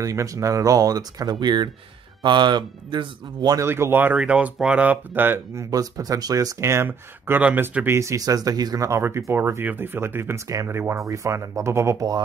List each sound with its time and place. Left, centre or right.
0.0 s speech: right
3.5 s speech: right
4.2 s speech: centre
5.6 s speech: right
6.9 s speech: right
8.4 s speech: right
9.3 s speech: right